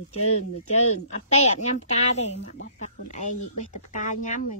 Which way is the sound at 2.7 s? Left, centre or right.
Left.